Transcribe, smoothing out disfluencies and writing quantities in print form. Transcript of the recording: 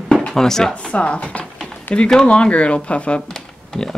I want to see. It got soft. If you go longer, it'll puff up. Yeah.